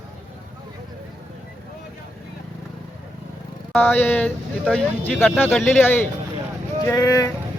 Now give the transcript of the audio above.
इथं जी घटना घडलेली आहे, जे.